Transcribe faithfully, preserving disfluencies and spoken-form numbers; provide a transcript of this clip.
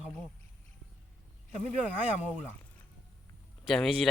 ဟောဘောဟဲ့မင်းပြောတယ်ကိုးရာမဟုတ်ဘူးလား။ ပြန်မေးကြည့်။